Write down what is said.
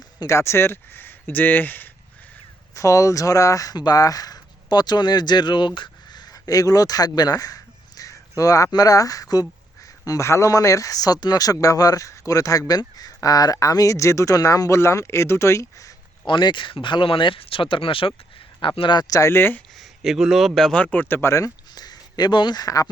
গাছের যে ফল ঝরা বা পচনের যে রোগ, এগুলো থাকবে না। তো আপনারা খুব ভালো মানের ছত্রাকনাশক ব্যবহার করে থাকবেন। আর আমি যে দুটো নাম বললাম, এ দুটোই অনেক ভালো মানের ছত্রাকনাশক। আপনারা চাইলে এগুলো ব্যবহার করতে পারেন এবং।